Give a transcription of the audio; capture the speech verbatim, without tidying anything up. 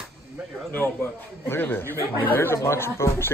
No, but Look at this. I mean, there's a bunch of bone.